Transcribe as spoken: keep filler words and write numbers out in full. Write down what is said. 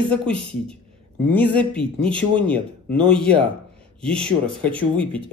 Закусить, не запить, ничего нет. Но я еще раз хочу выпить.